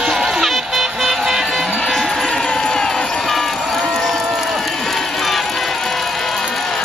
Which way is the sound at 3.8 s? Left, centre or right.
Centre.